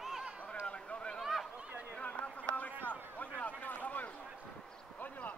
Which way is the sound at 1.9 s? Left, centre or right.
Left.